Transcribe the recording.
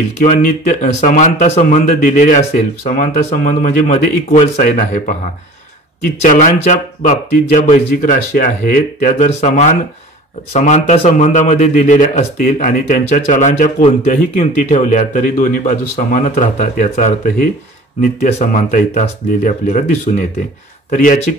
किंवा नित्य समानता संबंध दिलेले असेल, समानता संबंध म्हणजे मध्ये इक्वल साईन आहे पहा, की चलांच्या बाबतीत ज्या बैजिक राशी आहेत त्या जर समानता संबंधामध्ये दिलेल्या असतील आणि त्यांच्या चलांच्या कोणत्याही किमती ठेवल्या तरी दोन्ही बाजू समानच राहतात. याचा अर्थ ही नित्य समानता इथं असलेली आपल्याला दिसून येते. तर याची